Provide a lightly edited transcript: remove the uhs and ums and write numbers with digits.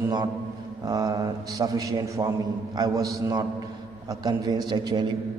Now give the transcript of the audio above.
Not sufficient for me. I was not convinced actually.